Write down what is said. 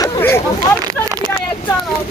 Abi sana bir ayaktan al.